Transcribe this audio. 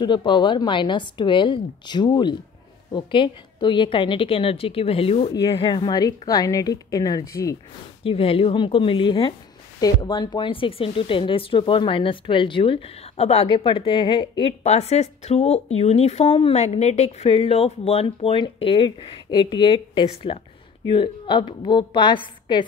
To the power -12 joule. Okay, तो ये kinetic energy की वैल्यू, ये है हमारी काइनेटिक एनर्जी की वैल्यू हमको मिली है 1.6 into 10 raise to power -12 joule. अब आगे पढ़ते हैं, it passes through uniform magnetic field of 1.888 tesla. अब वो पास कैसे